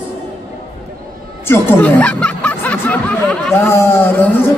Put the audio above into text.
초콜릿. 야, 너무.